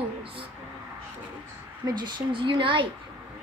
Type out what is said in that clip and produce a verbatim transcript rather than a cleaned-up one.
Magicians Unite.